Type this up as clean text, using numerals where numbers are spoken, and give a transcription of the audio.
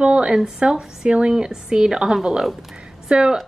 And self-sealing seed envelope. So